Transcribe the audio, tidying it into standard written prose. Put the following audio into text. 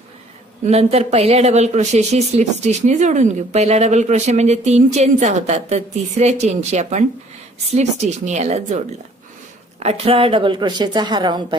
नंतर पहिल्या double क्रोशेशी slip स्टिचनी जोडून घेऊ. पहिला डबल क्रोशे म्हणजे 3 चेनचा होता, तर तिसऱ्या चेनशी आपण स्लिप स्टिचनी याला जोडलं. 18 डबल क्रोशेचा हा राऊंड.